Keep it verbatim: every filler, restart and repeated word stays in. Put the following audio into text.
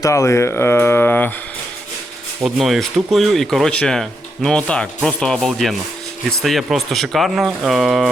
Стали е- одною штукою і, коротше, ну отак, просто обалденно. Відстає просто шикарно. Е-